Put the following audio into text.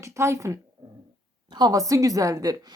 Tayfun havası güzeldir.